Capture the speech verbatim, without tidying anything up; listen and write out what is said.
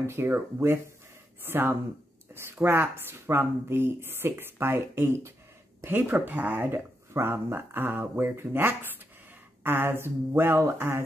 Here with some scraps from the six by eight paper pad from uh, Where to Next, as well as